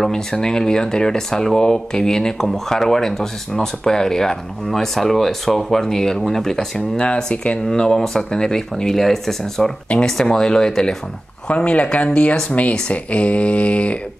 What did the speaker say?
Lo mencioné en el video anterior, es algo que viene como hardware, entonces no se puede agregar, ¿no? No es algo de software ni de alguna aplicación ni nada, así que no vamos a tener disponibilidad de este sensor en este modelo de teléfono. Juan Milacán Díaz me dice,